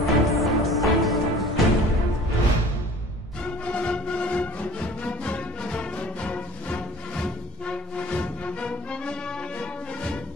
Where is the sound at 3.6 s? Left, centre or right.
Left.